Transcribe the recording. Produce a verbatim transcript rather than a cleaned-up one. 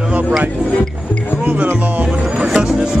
Upright, grooving along with the percussionist.